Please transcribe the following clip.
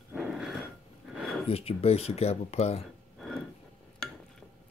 Just your basic apple pie.